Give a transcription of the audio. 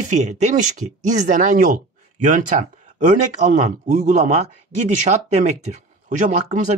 Keyfiye demiş ki izlenen yol, yöntem, örnek alınan uygulama, gidişat demektir. Hocam aklımıza